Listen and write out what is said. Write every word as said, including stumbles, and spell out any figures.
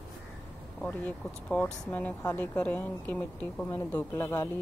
और ये कुछ पॉट्स मैंने खाली करे हैं, इनकी मिट्टी को मैंने धूप लगा ली।